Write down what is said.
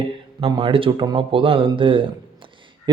நம்ம அடிச்சு விட்டோம்னா போதும். அது வந்து.